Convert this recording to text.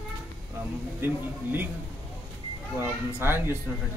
దీనికి లీగ్ సహాయం చేస్తున్నటువంటి.